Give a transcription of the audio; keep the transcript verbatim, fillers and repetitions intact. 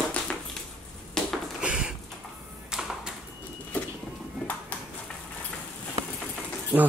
No.